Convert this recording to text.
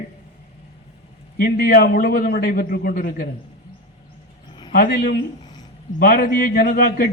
India முழுவதும் நடைபெற்றுக் கொண்டிருக்கிறது. அதிலும் பாரதிய ஜனதா கட்சி.